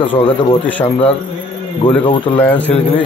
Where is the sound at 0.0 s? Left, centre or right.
Left.